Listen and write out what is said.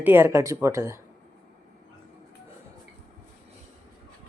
யார் கழட்டி போட்டது?